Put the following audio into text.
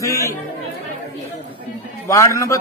Ward number.